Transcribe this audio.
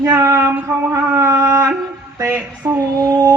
ยามเขาหานเตะสู้